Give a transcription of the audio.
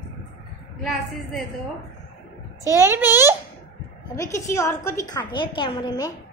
Glasses दे दो। फिर भी अभी किसी और को दिखा दे कैमरे में।